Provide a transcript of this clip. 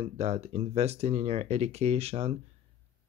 That investing in your education.